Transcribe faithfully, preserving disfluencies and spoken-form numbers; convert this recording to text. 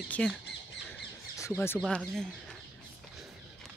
देखिए सुबह सुबह आ गए हैं।